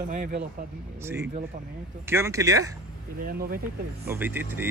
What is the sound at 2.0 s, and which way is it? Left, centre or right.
Speech, centre.